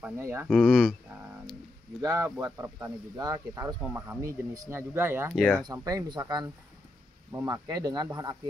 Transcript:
Ya. Dan juga buat para petani juga kita harus memahami jenisnya juga ya. Jangan sampai misalkan memakai dengan bahan aktif.